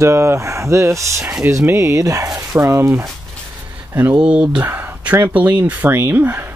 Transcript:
This is made from an old trampoline frame.